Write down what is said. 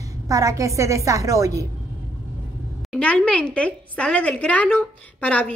para que se desarrolle. Finalmente sale del grano para